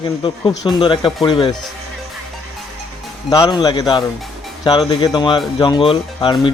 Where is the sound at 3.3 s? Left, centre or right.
Centre.